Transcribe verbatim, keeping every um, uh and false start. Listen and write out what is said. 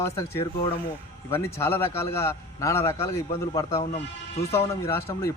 అవస్థకు చేరుకోవడము, ఇవన్నీ చాలా రకాలుగా నానా రకాలుగా ఇబ్బందులు పడతా ఉన్నాం, చూస్తూ ఉన్నాం. ఈ రాష్ట్రంలో.